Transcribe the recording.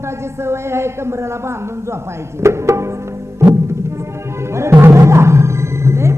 सवय आहे कमरेला बांधून झोपायची. बरं झालं का? लय.